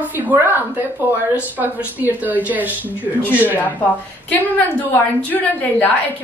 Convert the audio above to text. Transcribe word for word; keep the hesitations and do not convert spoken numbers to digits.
Figurante, por është pak vështirë të gjesh ngjyrë. Ngjyra, po. Kemi menduar ngjyrën lejla, e.